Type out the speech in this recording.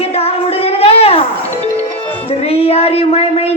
ದಾರ ಮುಡಿದೇನಿದೆ ಶ್ರೀಹರಿ ಮೈ ಮೈ.